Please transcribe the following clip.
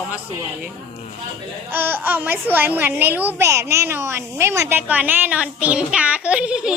ออกมาสวย เออออกมาสวยเหมือนในรูปแบบแน่นอน ไม่เหมือนแต่ก่อนแน่นอนตีนกาขึ้น